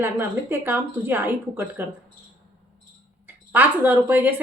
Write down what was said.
लागणार नाही, ते काम तुझी आई फुकट करते. 5,000 रुपये जे.